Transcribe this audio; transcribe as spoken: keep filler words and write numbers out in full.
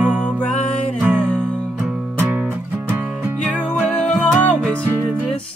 Bright, and you will always hear this.